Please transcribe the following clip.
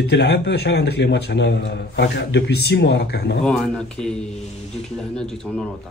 تلعب شحال عندك les matchs هنا؟ راك depuis 6 mois راك هنا. Bon، أنا كي جيت لهنا جيت en retard.